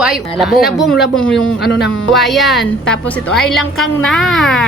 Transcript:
Ay, Labong. Labong yung ano ng kawayan. Tapos ito ay langkang na.